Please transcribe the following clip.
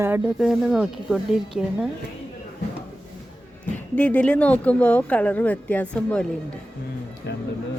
അതൊക്കെ ഇങ്ങനെ നോക്കിക്കൊണ്ടിരിക്കുകയാണ്. ഇതിൽ നോക്കുമ്പോൾ കളർ വ്യത്യാസം പോലെയുണ്ട്.